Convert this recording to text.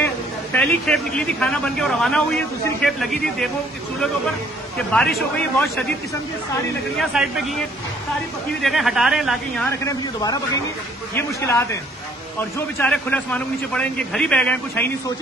पहली खेप निकली थी खाना बन के और रवाना हुई है, दूसरी खेप लगी थी। देखो चूल्हे के ऊपर कि बारिश हो गई है बहुत शदीद किस्म की, सारी लकड़ियां साइड पे गई हैं, सारी पकी हुई जगह हटा रहे हैं, लाके यहाँ रख रहे हैं, फिर दोबारा पकेंगी। ये मुश्किलात हैं। और जो बेचारे खुले आसमानों के नीचे पड़े, इनके घर ही बह गए, कुछ है ही नहीं। सोचे।